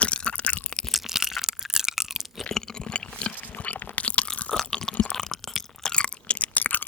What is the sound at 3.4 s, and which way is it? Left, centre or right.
Biting, left.